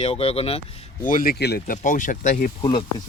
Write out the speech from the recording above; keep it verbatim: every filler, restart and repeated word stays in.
योगायोगानं ओले केले तर पाहू शकता हे फुलं कसे.